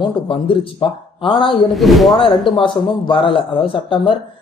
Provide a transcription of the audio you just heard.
Amount வந்துருச்சுப்பா. ஆனால் எனக்கு போன 2 மாதமும் வரலை. அதாவது செப்டம்பர்